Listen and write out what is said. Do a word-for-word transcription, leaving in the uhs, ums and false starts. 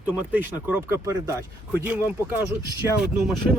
Автоматична коробка передач. Ходім, вам покажу ще одну машину.